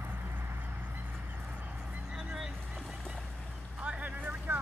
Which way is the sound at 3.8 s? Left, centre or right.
Right.